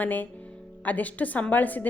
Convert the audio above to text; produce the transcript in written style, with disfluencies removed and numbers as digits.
ಮನೆ ಅದೆಷ್ಟು ಸಂಭಾಳಿಸಿದ.